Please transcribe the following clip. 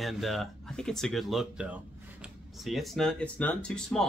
And I think it's a good look though. See, it's none too small.